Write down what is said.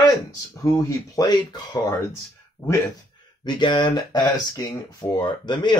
Friends who he played cards with began asking for the meal.